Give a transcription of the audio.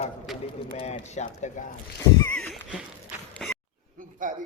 Mat शाप्त का.